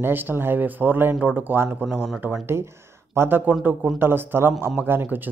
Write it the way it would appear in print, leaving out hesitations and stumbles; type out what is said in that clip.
National highway 4 line రోడ్డుకు ఆనుకుని ఉన్నటువంటి 11 కుంటల స్థలం అమ్మకానికి వచ్చింది.